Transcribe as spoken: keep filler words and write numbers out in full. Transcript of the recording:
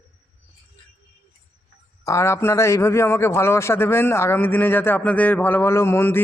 আর আপনারা এইভাবেই আমাকে ভালোবাসা দেবেন আগামী দিনে, যাতে আপনাদের ভালো ভালো মন্দির।